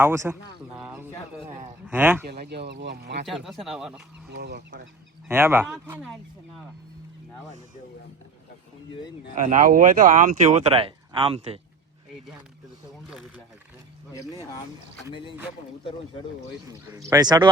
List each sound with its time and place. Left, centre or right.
0.0 s speech: centre
2.2 s speech: right
3.2 s speech: centre
4.3 s speech: right
5.3 s speech: centre
9.3 s speech: right
13.1 s speech: centre
15.1 s speech: left
17.1 s speech: centre